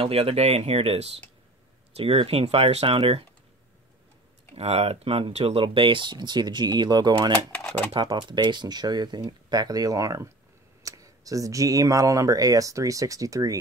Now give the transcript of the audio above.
The other day, and here it is. It's a European Firesounder. It's mounted to a little base. You can see the GE logo on it. Go ahead and pop off the base and show you the back of the alarm. This is the GE model number AS363.